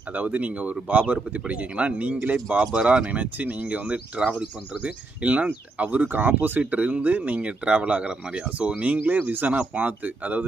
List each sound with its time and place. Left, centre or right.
0.1 s speech: right
4.2 s speech: centre
4.8 s speech: right
6.6 s speech: right
9.2 s speech: right